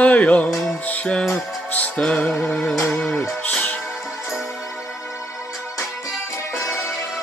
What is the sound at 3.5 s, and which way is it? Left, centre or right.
Music, left.